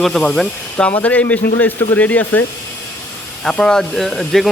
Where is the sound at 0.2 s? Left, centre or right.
Centre.